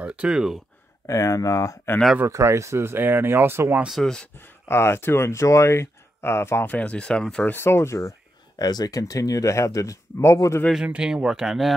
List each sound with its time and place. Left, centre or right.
0.0 s speech: right
0.3 s speech: centre
1.0 s speech: left
2.2 s speech: right
4.0 s speech: centre
4.4 s speech: left
6.6 s speech: left
7.4 s speech: left
8.5 s speech: left
10.9 s speech: centre